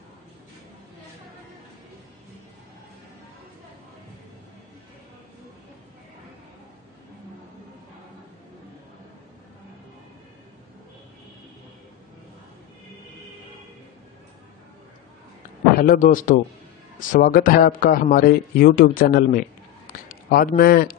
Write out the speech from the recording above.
Hello दोस्तों, स्वागत है आपका हमारे YouTube channel में। आज मैं